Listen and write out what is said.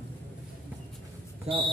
Siap.